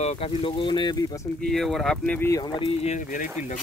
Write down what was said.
काफ़ी लोगों ने भी पसंद की है और आपने भी हमारी ये वेराइटी।